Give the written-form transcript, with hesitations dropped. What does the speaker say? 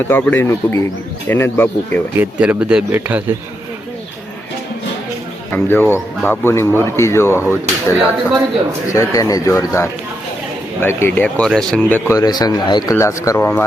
તો આપણે એનું પૂગી ગયું, એને જ બાપુ કહેવાય. કે અત્યારે બધા બેઠા છે. આમ જુઓ, બાપુની મૂર્તિ જુઓ, સૌથી પહેલા તો છે કે નહીં જોરદાર? બાકી decoration decoration high class કરવામાં.